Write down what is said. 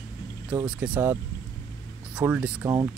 तो उसके साथ फुल डिस्काउंट।